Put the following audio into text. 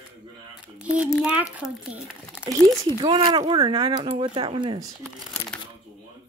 He's not coaching. He's going out of order, and I don't know what that one is.